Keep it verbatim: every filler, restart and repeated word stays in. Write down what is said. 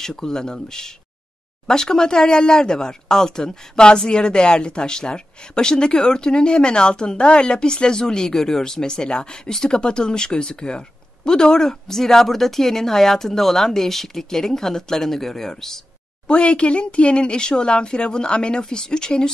Kullanılmış. Başka materyaller de var. Altın, bazı yarı değerli taşlar. Başındaki örtünün hemen altında lapis lazuli'yi görüyoruz mesela. Üstü kapatılmış gözüküyor. Bu doğru. Zira burada Tiye'nin hayatında olan değişikliklerin kanıtlarını görüyoruz. Bu heykelin Tiye'nin eşi olan Firavun Amenofis üç henüz